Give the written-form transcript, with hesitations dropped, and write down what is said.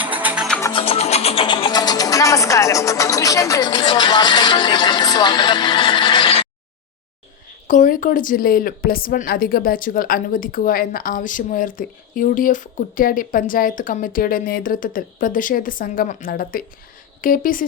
നമസ്കാരം, വിഷൻ 24 വാർത്തകളിലേക്ക് സ്വാഗതം. കോഴിക്കോട് ജില്ലയിലും പ്ലസ് 1 അധിക ബാച്ചുകൾ അനുവദിക്കുക എന്ന ആവശ്യമുയർത്തി യുഡിഎഫ് കുറ്റ്യാടി പഞ്ചായത്ത് കമ്മിറ്റിയുടെ നേതൃത്വത്തിൽ പ്രതിഷേധ സംഗമം നടത്തി. കെപിസി.